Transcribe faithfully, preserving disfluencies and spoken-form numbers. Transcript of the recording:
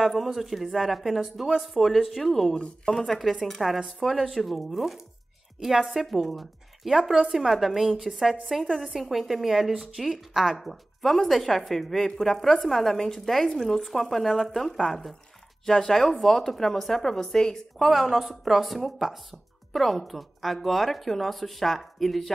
Vamos utilizar apenas duas folhas de louro. Vamos acrescentar as folhas de louro e a cebola e aproximadamente setecentos e cinquenta mililitros de água. Vamos deixar ferver por aproximadamente dez minutos com a panela tampada. Já já eu volto para mostrar para vocês qual é o nosso próximo passo. Pronto, agora que o nosso chá ele já